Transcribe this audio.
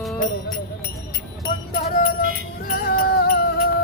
Pandharpur.